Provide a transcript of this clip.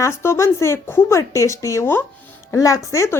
નાસ્તો બનશે એ ખૂબ જ ટેસ્ટી એવો લાગશે. તો